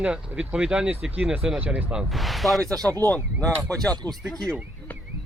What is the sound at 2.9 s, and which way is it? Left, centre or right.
Speech, left.